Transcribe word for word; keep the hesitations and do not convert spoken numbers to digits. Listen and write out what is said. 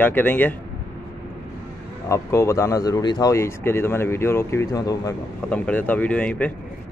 क्या करेंगे, आपको बताना ज़रूरी था और ये इसके लिए तो मैंने वीडियो रोकी हुई थी, तो मैं ख़त्म कर देता वीडियो यहीं पे।